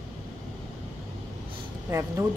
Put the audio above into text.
We have no.